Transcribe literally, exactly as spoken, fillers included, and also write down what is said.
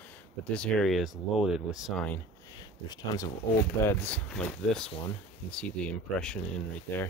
But this area is loaded with sign. There's tons of old beds like this one. You can see the impression in right there.